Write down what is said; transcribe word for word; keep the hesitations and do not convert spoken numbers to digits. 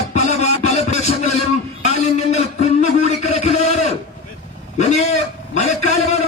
പല വാ- പല പ്രദേശങ്ങളിലും മാലിന്യങ്ങൾ കുന്നുകൂടി കിടക്കുകയാണ്. ഇനി മഴക്കാലമാണ്.